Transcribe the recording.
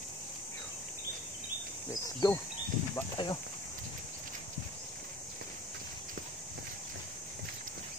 Let's go. Baba tayo.